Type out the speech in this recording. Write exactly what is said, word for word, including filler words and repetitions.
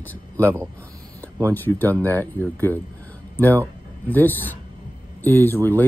Level. Once you've done that, you're good. Now, this is related.